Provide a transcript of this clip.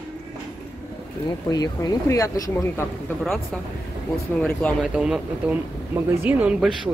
Ну, поехали. Ну, приятно, что можно так добраться. Вот снова реклама этого магазина. Он большой.